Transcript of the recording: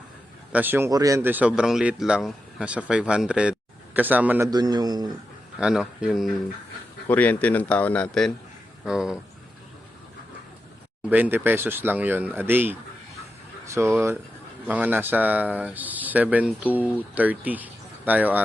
Tapos yung kuryente sobrang liit lang, nasa 500. Kasama na dun yung ano, yung kuryente ng tao natin. Oh, 20 pesos lang yon a day. So, mga nasa 7 to 30 tayo.